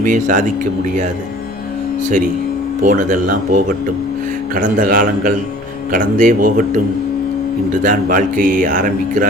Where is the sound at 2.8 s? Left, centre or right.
Right.